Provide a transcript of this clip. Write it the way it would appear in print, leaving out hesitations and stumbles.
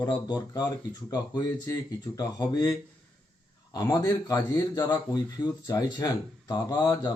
করার দরকার, কিছুটা হয়েছে, কিছুটা হবে। আমাদের কাজের যারা কৈফিয়ত চাইছেন, তারা যারা।